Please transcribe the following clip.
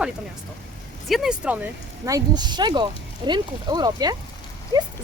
To miasto. Z jednej strony najdłuższego rynku w Europie jest.